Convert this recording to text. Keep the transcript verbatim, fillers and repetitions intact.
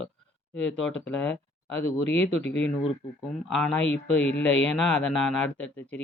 தோட்டத்தில் அது ஒரே தொட்டிலேயே நூறு பூக்கும். ஆனால் இப்போ இல்லை. ஏன்னா அதை நான் அடுத்தடுத்த செடி.